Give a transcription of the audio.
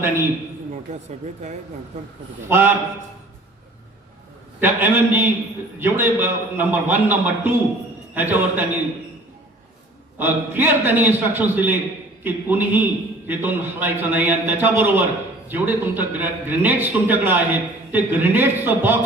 त्यांनी मोठ्या सभेत आहे, नंतर फोन करा. फार त्या MMG जेवढे नंबर 1, नंबर 2 ह्याच्यावर त्यांनी क्लिअर त्यांनी इन्स्ट्रक्शन्स दिले की कोणीही इथून हलायचं नाही आणि त्याच्याबरोबर जेवढे तुमचं ग्रेनेड्स तुमच्याकडे आहेत, ते ग्रेनेड्सचं बॉक्स.